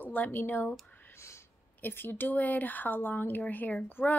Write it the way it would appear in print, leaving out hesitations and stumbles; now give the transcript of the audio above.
Let me know if you do it, how long your hair grows.